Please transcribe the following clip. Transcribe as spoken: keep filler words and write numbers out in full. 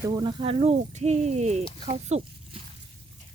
ดูนะคะ ลูกที่เขาสุก